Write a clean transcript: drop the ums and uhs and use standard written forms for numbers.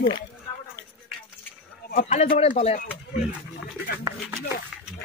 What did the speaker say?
फाले।